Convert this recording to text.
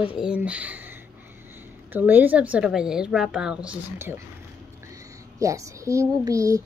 Was in the latest episode of Isaiah's Rap Battle Season 2. Yes, he will be.